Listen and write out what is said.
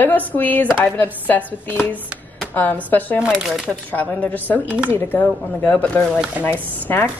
Go-Go Squeeze, I've been obsessed with these, especially on my road trips traveling. They're just so easy to go on the go, but they're like a nice snack.